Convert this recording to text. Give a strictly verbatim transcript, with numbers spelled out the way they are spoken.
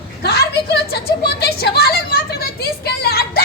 కార్మికులు చచ్చిపోతే శవాలను మాత్రమే తీసుకెళ్లే అడ్డా.